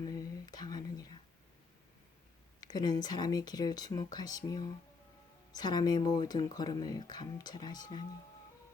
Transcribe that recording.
당하느니라. 그는 사람의 길을 주목하시며 사람의 모든 걸음을 감찰하시나니.